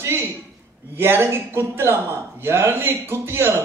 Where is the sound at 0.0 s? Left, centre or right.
Right.